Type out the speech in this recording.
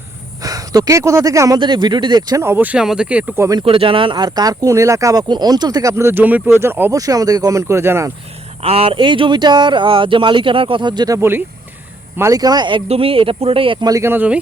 তো কে কোথা থেকে আমাদের এই ভিডিওটি দেখছেন অবশ্যই আমাদেরকে একটু কমেন্ট করে জানান। আর কার কোন এলাকা বা কোন অঞ্চল থেকে আপনাদের জমির প্রয়োজন অবশ্যই আমাদেরকে কমেন্ট করে জানান। আর এই জমিটার যে মালিকানার কথা যেটা বলি, মালিকানা একদমই এটা পুরোটাই এক মালিকানা জমি।